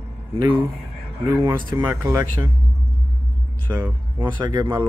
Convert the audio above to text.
New ones to my collection. So once I get my